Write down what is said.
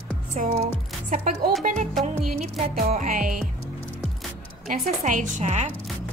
So, sa pag-open nitong unit na to ay nasa side siya.